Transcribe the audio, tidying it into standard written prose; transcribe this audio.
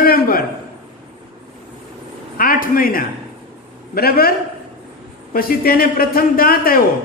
November, 8 મહિના, બરાબર? પછી તેને પ્રથમ દાંત આવ્યો.